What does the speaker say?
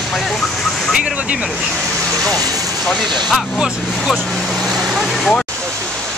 Игорь Владимирович. Ну, фамилия? А, Кошель, Кошель.